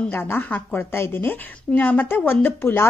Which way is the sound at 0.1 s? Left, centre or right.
Left.